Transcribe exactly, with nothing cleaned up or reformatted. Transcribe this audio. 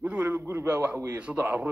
Mid waliba guri baa waxa weeye soddon carruur.